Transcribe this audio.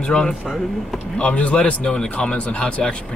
Wrong, just let us know in the comments on how to actually